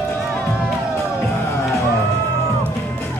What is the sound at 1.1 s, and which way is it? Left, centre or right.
Music, left.